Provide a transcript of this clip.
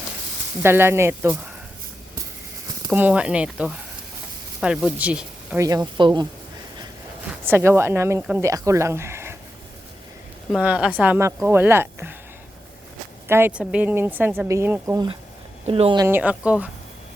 Dala neto. Kumuha neto. Palbuji or yung foam. Sa gawa namin, kundi ako lang. Mga kasama ko, wala. Kahit sabihin minsan, sabihin kung tulungan niyo ako.